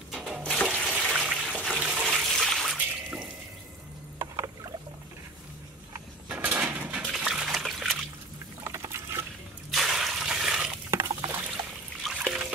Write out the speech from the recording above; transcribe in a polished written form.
(no speech)